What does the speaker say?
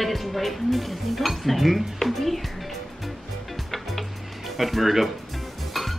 Like it's right from the Disney website. Weird. That's very good.